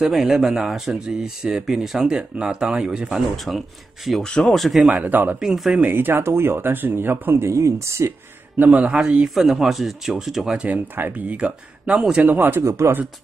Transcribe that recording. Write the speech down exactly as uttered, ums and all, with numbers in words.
Seven Eleven 啊，甚至一些便利商店，那当然有一些反斗城是有时候是可以买得到的，并非每一家都有，但是你要碰点运气。那么它是一份的话是九十九块钱台币一个。那目前的话，这个不知道是。